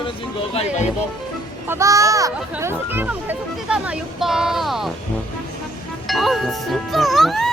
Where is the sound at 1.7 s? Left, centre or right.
Centre.